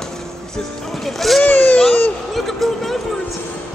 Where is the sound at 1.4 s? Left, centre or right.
Left.